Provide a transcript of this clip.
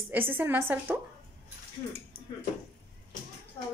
¿Ese es el más alto?